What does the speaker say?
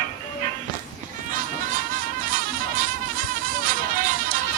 (no speech)